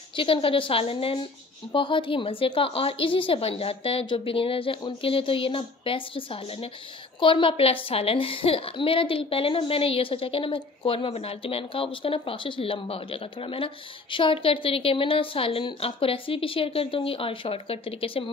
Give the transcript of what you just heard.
Chicken का जो सालन है बहुत ही मज़े का और इजी से बन जाता है। जो बिगिनर्स हैं उनके लिए तो ये ना बेस्ट सालन है, कौरमा प्लस सालन। मेरा दिल पहले ना मैंने ये सोचा कि ना मैं कौरमा बना लेती हूँ, मैंने कहा उसका ना प्रोसेस लंबा हो जाएगा थोड़ा, मैं ना शॉर्टकट तरीके में ना सालन आपको रेसिपी भी शेयर कर दूँगी और शॉर्टकट तरीके से।